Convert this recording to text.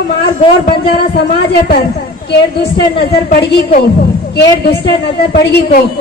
मार गोर बंजारा समाजे पर केर दुष्ट नजर पड़गी को, केर दुष्ट नजर पड़गी को।